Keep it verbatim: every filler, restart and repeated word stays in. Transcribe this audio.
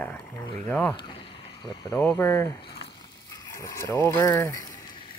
Here we go. Flip it over. Flip it over.